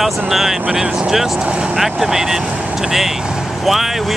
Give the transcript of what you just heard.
2009, but it was just activated today. Why? We